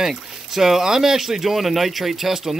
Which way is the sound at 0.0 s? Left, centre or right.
Centre.